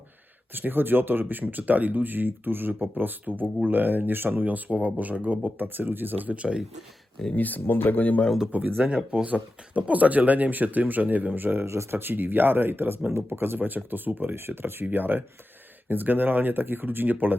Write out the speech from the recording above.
Też nie chodzi o to, żebyśmy czytali ludzi, którzy po prostu w ogóle nie szanują Słowa Bożego, bo tacy ludzie zazwyczaj nic mądrego nie mają do powiedzenia, poza dzieleniem się tym, że nie wiem, że stracili wiarę i teraz będą pokazywać, jak to super jest się traci wiarę. Więc generalnie takich ludzi nie polecam.